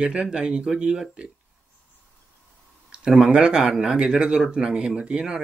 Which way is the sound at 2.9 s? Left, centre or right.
Right.